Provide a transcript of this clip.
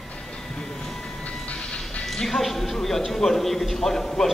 一开始的时候要经过这么一个调整过程。